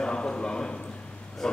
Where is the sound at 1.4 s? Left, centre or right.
Centre.